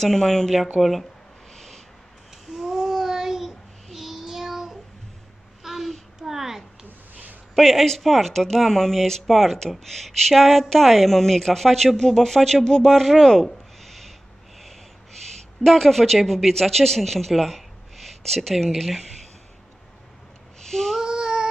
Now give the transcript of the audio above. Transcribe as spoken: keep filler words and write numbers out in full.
Să nu mai umbli acolo. Voi, eu am patru. Păi ai spart-o, da, mami, ai spart-o. Și aia taie, mămica, face buba, face buba rău. Dacă făceai bubița, ce se întâmpla? Se tai unghiile.